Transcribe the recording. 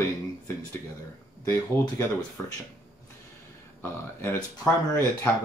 Things together. They hold together with friction. And its primary